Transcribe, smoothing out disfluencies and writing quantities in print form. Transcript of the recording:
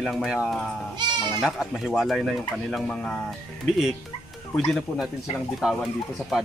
Nilang manganak at mahiwalay na yung kanilang mga biik, pwede na po natin silang bitawan dito sa.